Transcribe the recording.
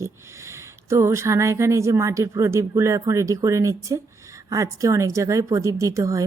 তো সানা এখানে এই যে মাটির প্রদীপগুলো এখন রেডি করে নিচ্ছে। আজকে অনেক জায়গায় প্রদীপ দিতে হয়।